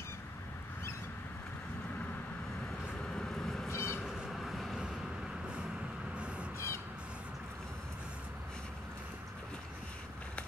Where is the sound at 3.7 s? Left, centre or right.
Left.